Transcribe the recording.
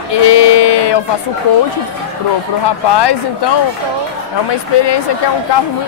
E eu faço coach pro rapaz, então é uma experiência que é um carro.